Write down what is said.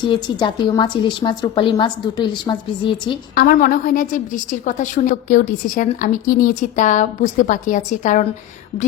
ভিজিয়েছি জাতীয় মাছ, ইলিশ মাছ, রূপালী মাছ, দুটো ইলিশ মাছ ভিজিয়েছি। আমার মনে হয় না যে বৃষ্টির কথা শুনে কেউ ডিসিশন আমি কি নিয়েছি তা বুঝতে বাকি আছে, কারণ।